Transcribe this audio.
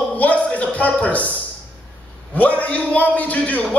What is the purpose? What do you want me to do?